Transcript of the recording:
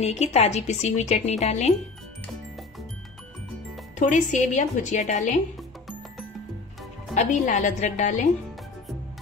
की ताजी पिसी हुई चटनी डालें। थोड़े सेब या भुजिया डालें। अभी लाल अदरक डालें।